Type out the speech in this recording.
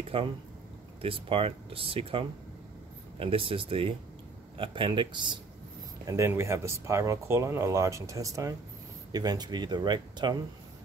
Cecum, this part, the cecum, and this is the appendix. And then we have the spiral colon or large intestine, eventually the rectum.